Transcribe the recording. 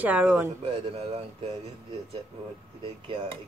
Sharon. Buy dem a long time. You chat about they can't.